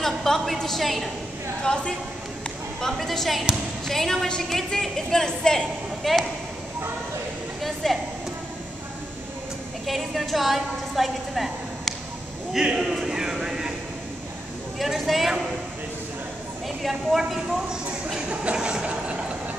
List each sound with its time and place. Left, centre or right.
0.0 s a woman's voice: centre
1.6 s a woman's voice: centre
2.8 s a woman's voice: centre
7.6 s a woman's voice: centre
9.8 s a woman's voice: centre
14.8 s a woman's voice: centre
16.6 s a woman's voice: centre
18.3 s a sound: right